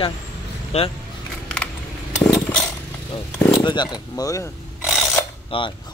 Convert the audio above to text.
Nhé. Rồi, dây giặt này mới. Rồi.